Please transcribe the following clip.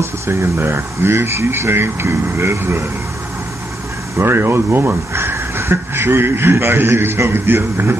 Also singing there. Yeah, she sang too. That's right. Very old woman. Sure, she might 80 something years old.